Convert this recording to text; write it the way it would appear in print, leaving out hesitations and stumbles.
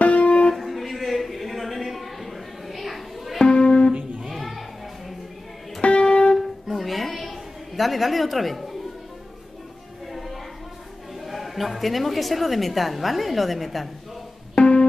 Muy bien. Dale, dale otra vez. No, tenemos que hacer lo de metal, ¿vale? Lo de metal.